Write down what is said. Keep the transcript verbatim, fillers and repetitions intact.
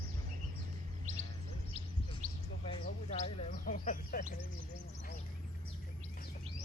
ก็ไปเพราะผู้ชายนี่แหละมา ไม่มีเรื่องเอา